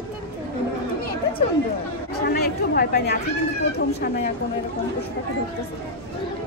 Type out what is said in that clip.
তুমি এটা সুন্দর। সানাই একটু ভয় পাইনি আজকে, কিন্তু প্রথম সানাইয়া কোনো এরকম পশু পাখি ধরতেছে।